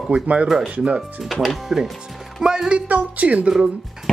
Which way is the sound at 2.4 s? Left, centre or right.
Right.